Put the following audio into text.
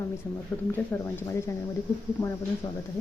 स्वामी समर्थ. तुमच्या सर्वांचे माझ्या चॅनलमध्ये खूप खूप मनापासून स्वागत आहे.